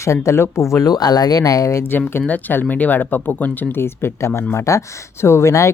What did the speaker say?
అక్షంతలు, పువ్వులు, అలాగే నైవేద్యం కింద చలిమిడి వడపప్పు కొంచెం తీసి పెట్టామన్నమాట. సో వినాయకుడు.